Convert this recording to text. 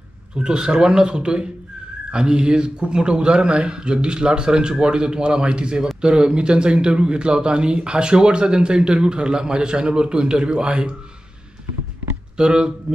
तो तो सर्वांनाच होतोय आणि हे खूप मोठं उदाहरण आहे. जगदीश लाड सरांची बॉडी तर तुम्हाला माहितीच आहे. तर मी त्यांचा इंटरव्ह्यू घेतला होता आणि हा शेवटचा त्यांचा इंटरव्ह्यू ठरला. माझ्या चॅनलवर तो इंटरव्ह्यू आहे. तर.